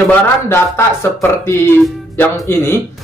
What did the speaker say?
Penyebaran data seperti yang ini.